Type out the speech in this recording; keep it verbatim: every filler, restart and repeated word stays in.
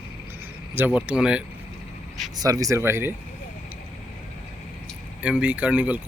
যা বর্তমানে সার্ভিসের বাইরে। MV carnival.